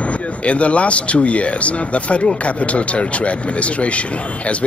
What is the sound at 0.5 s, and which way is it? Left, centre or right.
Speech, left.